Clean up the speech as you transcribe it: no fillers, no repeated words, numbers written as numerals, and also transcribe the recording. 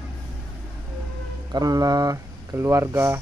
Karena keluarga.